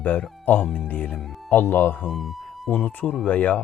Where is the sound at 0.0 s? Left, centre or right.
Left.